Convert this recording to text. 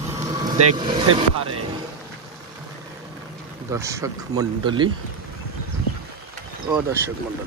দেখতে পারে। দর্শক মণ্ডলী, ও দর্শক মণ্ডলী।